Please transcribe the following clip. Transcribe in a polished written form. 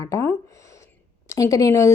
ఇంకా నేను.